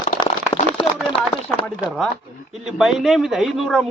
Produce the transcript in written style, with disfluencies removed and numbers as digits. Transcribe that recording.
DC ಅವರು ಏನು ಆದೇಶ ಮಾಡಿದಾರ, ಇಲ್ಲಿ ಬೈ ನೇಮ್ ಇದೆ 500.